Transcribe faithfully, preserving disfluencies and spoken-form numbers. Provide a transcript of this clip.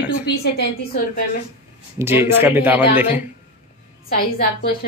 To piece है तैंतीस सौ रुपए में। जी, इसका भी दामन देखें, साइज आपको।